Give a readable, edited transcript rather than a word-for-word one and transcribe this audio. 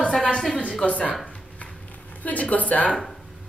探して。藤子さん、藤子さん。